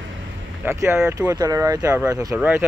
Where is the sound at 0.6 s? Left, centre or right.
Centre.